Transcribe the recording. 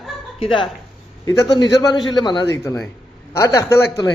কিতা? ইটা তো নিজর মানুষ অইলে মানা যাইতো নায়, আর ডাকতে লাগতো নায়।